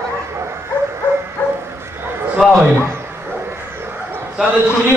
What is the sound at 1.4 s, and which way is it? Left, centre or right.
Bow-wow, left.